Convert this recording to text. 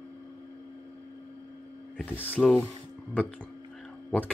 It is slow, but what